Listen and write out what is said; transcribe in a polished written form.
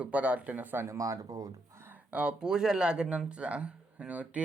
ತುಪ್ಪದ ಆರತಿಯನ್ನು ಸಹ ನೀವು ಮಾಡಬಹುದು. ಪೂಜೆ ಎಲ್ಲ ಆಗಿದ ನಂತರ ನೀವು.